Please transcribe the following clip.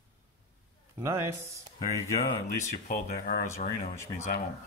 Nice. There you go. At least you pulled that Arozarena, which means I won't.